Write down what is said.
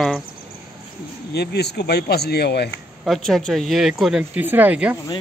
हाँ। ये भी इसको बाईपास लिया हुआ है। अच्छा, ये एक और तीसरा है क्या? नहीं।